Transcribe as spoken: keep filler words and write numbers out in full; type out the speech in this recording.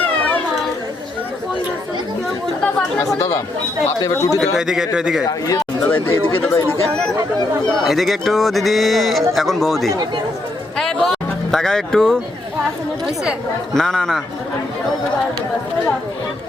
আচ্ছা দাদা, আপনি এবার টুটি একটু এদিকে, একটু এদিকে। দাদা এদিকে, দাদা এদিকে। এদিকে একটু দিদি, এখন বৌদি টাকা একটু। না না না।